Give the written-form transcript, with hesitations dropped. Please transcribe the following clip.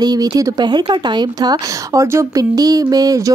हुई थी। दोपहर का टाइम था और जो पिंडी में जो